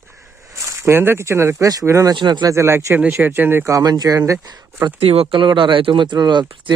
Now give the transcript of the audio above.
మీ అందరికీ చిన్న request, video నచ్చినట్లయితే లైక్ చేయండి, షేర్ చేయండి, కామెంట్ చేయండి. ప్రతి ఒక్కరు కూడా రైతు మిత్రులు ప్రతి